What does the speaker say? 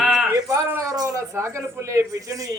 ఈ పాలనగరంలో సాకలి పుల్లే బిడ్డని.